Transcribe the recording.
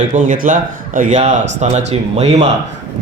ऐकून घेतला या स्थानाची महिमा.